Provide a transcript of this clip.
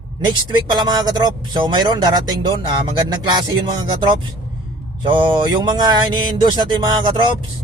Next week pala, mga katrops. So mayroon darating doon. Magandang klase yun, mga katrops. So yung mga ini-endorse natin, mga katrops.